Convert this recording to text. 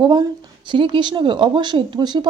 ভগবান শ্রীকৃষ্ণকে অবশ্যই তুলসী।